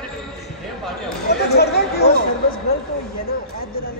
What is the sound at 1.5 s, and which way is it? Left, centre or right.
Speech, left.